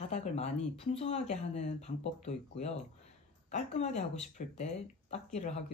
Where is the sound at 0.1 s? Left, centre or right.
Left.